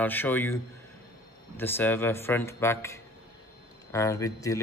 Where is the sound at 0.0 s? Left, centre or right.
Centre.